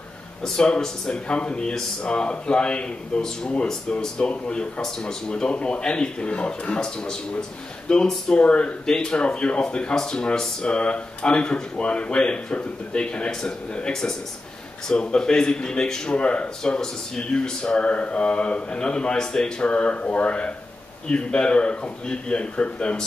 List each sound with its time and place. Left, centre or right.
0.4 s speech: centre
10.7 s speech: left